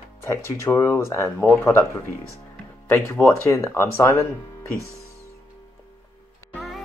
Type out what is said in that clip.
Tech tutorials and more product reviews. Thank you for watching. I'm Simon. Peace.